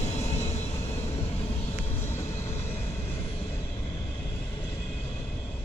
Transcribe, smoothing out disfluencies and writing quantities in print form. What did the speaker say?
(no speech)